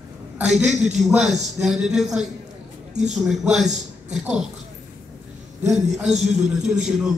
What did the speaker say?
Identity was, the identifying instrument was a cock. Then, as usual, the children say, no.